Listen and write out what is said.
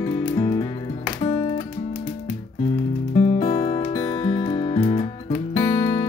(no speech)